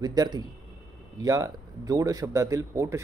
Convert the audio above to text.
विद्यार्थी या जोड शब्दातील पोट.